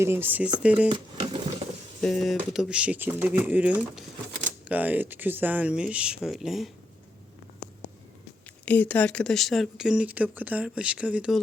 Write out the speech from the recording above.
Vereyim sizlere. Bu da bu şekilde bir ürün. Gayet güzelmiş. Şöyle. Evet arkadaşlar, bugünlük de bu kadar. Başka video.